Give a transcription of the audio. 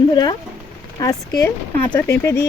বন্ধুরা, আজকে কাঁচা পেঁপে দিয়ে।